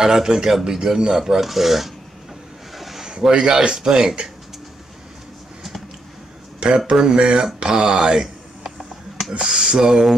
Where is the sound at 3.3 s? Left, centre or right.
Right.